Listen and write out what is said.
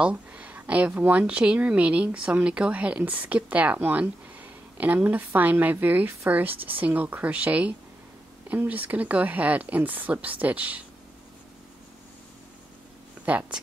I have one chain remaining, so I'm going to go ahead and skip that one, and I'm going to find my very first single crochet, and I'm just going to go ahead and slip stitch that.